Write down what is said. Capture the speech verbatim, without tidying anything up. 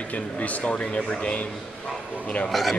He can be starting every game. You know, maybe.